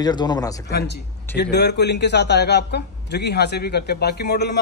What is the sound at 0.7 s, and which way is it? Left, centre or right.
A man's voice, left.